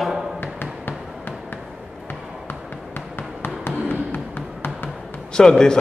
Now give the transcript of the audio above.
So this